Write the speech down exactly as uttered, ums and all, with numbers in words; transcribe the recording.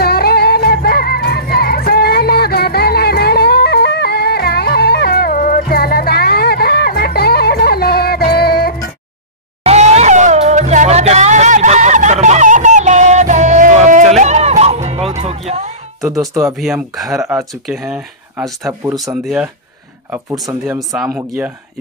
Forget festival of Karma. तो अब चले, बहुत हो गया। तो दोस्तों अभी हम घर आ चुके हैं। आज था पूर्व संध्या, अब पूर्व संध्या में शाम हो गया।